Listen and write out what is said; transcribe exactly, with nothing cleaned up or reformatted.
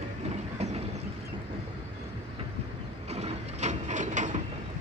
(no speech)